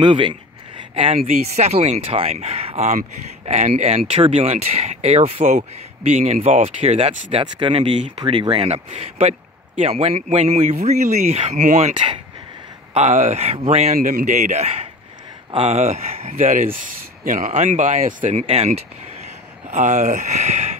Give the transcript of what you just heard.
Moving, and the settling time, and turbulent airflow being involved here, that's going to be pretty random. But you know, when we really want random data that is, you know, unbiased and